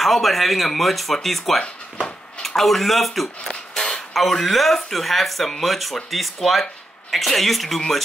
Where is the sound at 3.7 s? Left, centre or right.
Centre.